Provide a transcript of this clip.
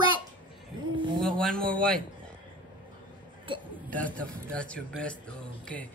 One more white. That's your best. Okay.